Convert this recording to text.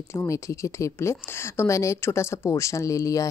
हूँ मेथी के थेपले। तो मैंने एक छोटा सा पोर्शन ले लिया।